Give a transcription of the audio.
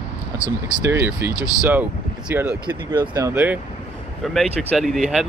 And some exterior features. So you can see our little kidney grills down there. Our matrix LED headlights.